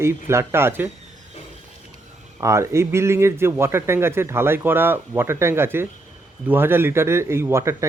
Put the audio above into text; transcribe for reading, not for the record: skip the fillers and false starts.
এই ফ্ল্যাটটা আছে। আর এই বিল্ডিংয়ের যে ওয়াটার ট্যাঙ্ক আছে, ঢালাই করা ওয়াটার ট্যাঙ্ক আছে, 2000 লিটারের এই ওয়াটার ট্যাঙ্ক।